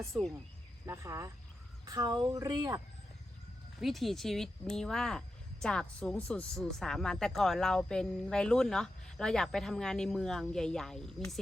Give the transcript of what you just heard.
สุ่มนะคะ เขาเรียก วิถีชีวิตนี้ว่าจากสูงสุดสู่สามัญแต่ก่อนเราเป็นวัยรุ่นเนาะเราอยากไปทำงานในเมืองใหญ่ ๆ มี